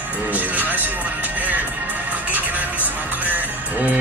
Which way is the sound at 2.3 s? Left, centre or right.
Right.